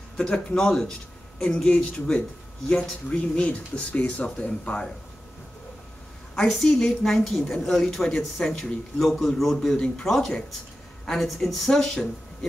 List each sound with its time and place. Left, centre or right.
0.2 s speech: left
6.3 s a woman's voice: centre
11.7 s a woman's voice: centre